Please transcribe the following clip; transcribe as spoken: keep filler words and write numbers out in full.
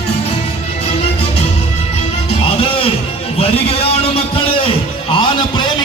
അത് വരികയാണ് മക്കളെ, ആനപ്രേമി.